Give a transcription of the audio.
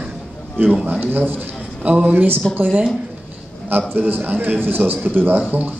Übung mangelhaft. Nespokojivé. Abwehr des Angriffes aus der Bewachung.